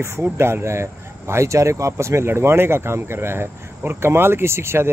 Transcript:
फूट डाल रहा है, भाईचारे को आपस में लड़वाने का काम कर रहा है और कमाल की शिक्षा दे।